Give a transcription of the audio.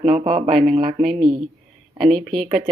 เนาะเพราะใบแมงลักไม่มี อันนี้พริกก็จะ